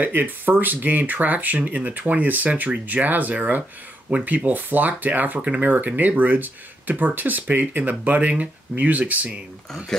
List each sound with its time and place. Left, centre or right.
0.0 s speech: right